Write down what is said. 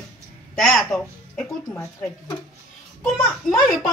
D'ailleurs, attends, écoute-moi très bien. Comment, moi je pense.